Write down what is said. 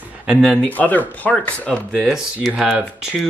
And then the other parts of this, you have two